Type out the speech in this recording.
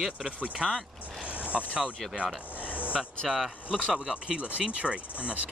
But if we can't, I've told you about it. But looks like we got keyless entry in this.